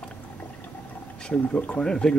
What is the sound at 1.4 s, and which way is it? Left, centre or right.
Speech, left.